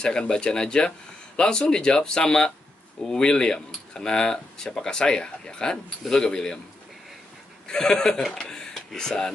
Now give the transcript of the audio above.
Saya akan bacain aja, langsung dijawab sama William. Karena siapakah saya, ya kan? Betul gak, William? Bisa.